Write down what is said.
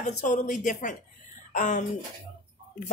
A totally different